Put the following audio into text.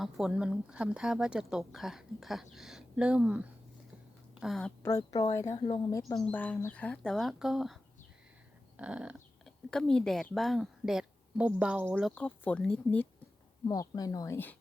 ฝนมันทำท่าว่าจะตกค่ะนะคะ เริ่ม ปรอยๆแล้วลงเม็ดบางๆนะคะ แต่ว่าก็มีแดดบ้าง แดดเบาๆ แล้วก็ฝนนิดๆ หมอกหน่อยๆ